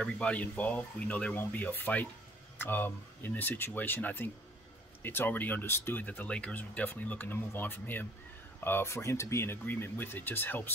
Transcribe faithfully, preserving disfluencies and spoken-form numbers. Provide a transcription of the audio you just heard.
Everybody involved. We know there won't be a fight um, in this situation. I think it's already understood that the Lakers are definitely looking to move on from him. Uh, for him to be in agreement with it just helps.